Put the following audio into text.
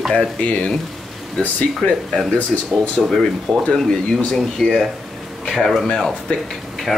Add in the secret, and this is also very important. We're using here caramel, thick